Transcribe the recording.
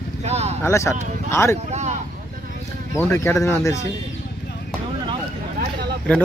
நல்ல shot. 6 boundary கேட்டதுமே வந்துருச்சு. 2.